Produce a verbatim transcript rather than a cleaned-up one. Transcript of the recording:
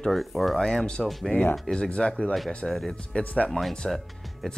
Or, or I am self-made Yeah. is exactly like I said. It's, it's that mindset. It's